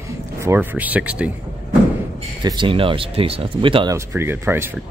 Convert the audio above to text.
4 for $60. $15 a piece. We thought that was a pretty good price for